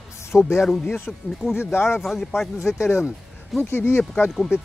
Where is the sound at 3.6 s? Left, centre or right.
Left.